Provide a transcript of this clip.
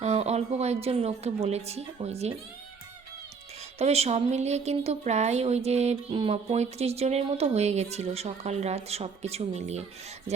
অল্প কয়েকজন লোককে বলেছি ওই যে। তবে সব মিলিয়ে কিন্তু প্রায় ওই যে 35 জনের মতো হয়ে গেছিলো সকাল রাত সব কিছু মিলিয়ে।